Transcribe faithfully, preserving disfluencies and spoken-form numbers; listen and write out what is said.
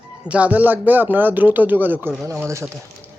যাদের লাগবে আপনারা দ্রুত যোগাযোগ করবেন আমাদের সাথে।